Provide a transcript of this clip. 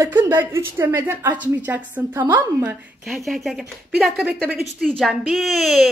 Sakın ben 3 demeden açmayacaksın, tamam mı? Gel gel gel gel. Bir dakika bekle, ben 3 diyeceğim. 1.